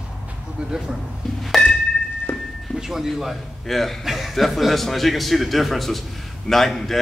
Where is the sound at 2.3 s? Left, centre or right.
Left.